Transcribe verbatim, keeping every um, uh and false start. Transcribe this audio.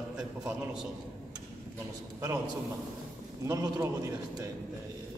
Tempo fa, non lo so, non lo so, però insomma non lo trovo divertente.